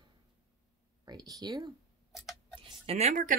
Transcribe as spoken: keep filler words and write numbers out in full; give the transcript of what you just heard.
Right here. And then we're gonna